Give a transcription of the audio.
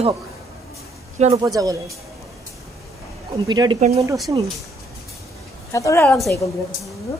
হওক, কিমান ওপৰত যাব লাগে। কম্পিউটাৰ ডিপাৰ্টমেণ্টো আছে নেকি? সিহঁতৰে আৰাম চাগে কম্পিউটাৰ।